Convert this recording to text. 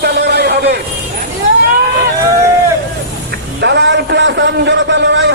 লড়াই হবে, দালাল প্লাস আমজনতা লড়াই।